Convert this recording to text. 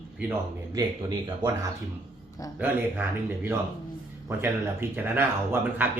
พี่น้องเนี่ยเลขตัวนี้ก็บ่หาทิม ค่ะ เด้อเลข51เนี่ยพี่น้อง เพราะฉะนั้นแล้วพิจารณาเอาว่ามันคัก